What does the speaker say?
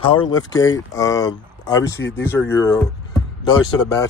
Power lift gate. Obviously, these are your another set of